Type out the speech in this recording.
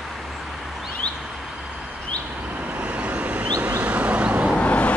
(no speech)